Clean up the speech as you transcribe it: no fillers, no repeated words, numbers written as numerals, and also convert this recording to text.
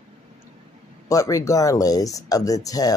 But regardless of the tale,